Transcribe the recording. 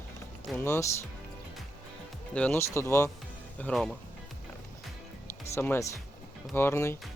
У нас 92 грама. Самець гарний.